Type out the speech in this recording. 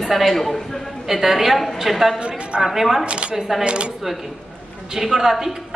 Izan nahi dugu. Eta herrian txertaturik harreman estua izan nahi dugu zuekin. Txirikordatik.